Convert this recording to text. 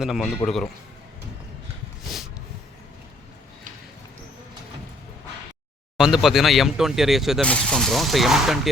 நம்ம வந்து கொடுக்குறோம். வந்து பார்த்திங்கன்னா M20 ratio தான் மிக்ஸ் பண்ணுறோம். So M20.